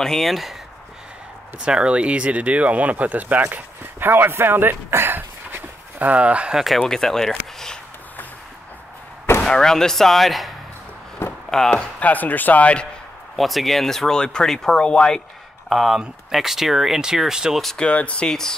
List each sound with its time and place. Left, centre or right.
0.0 s speech: centre
1.6 s speech: centre
6.5 s speech: centre
9.4 s speech: centre
11.2 s a sound: left
11.5 s speech: centre
12.0 s speech: left
13.4 s speech: centre
15.7 s speech: centre
17.6 s speech: centre
17.8 s speech: centre